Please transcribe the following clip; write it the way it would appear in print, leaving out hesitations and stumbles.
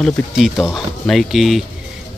Malupit dito, Nike.